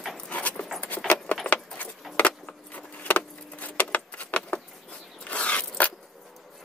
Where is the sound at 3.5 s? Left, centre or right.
Left.